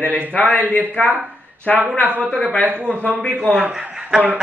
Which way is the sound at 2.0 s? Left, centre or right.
Right.